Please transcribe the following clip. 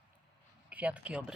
Kwiatki.